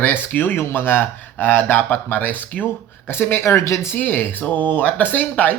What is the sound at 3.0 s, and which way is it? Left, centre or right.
Speech, left.